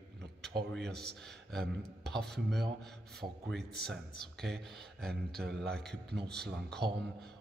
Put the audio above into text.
Notorious perfumer for great scents, okay? And like Hypnose Lancome.